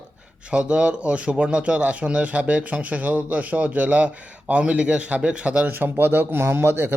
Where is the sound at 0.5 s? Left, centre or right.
Right.